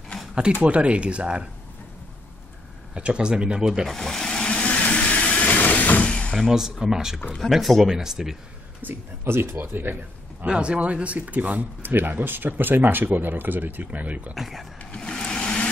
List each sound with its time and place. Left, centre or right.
0.6 s speech: right
2.9 s speech: right
3.8 s speech: centre
4.5 s vehicle: left
6.3 s speech: centre
7.3 s speech: centre
8.8 s speech: right
10.4 s speech: right
14.3 s speech: centre
14.9 s a sound: left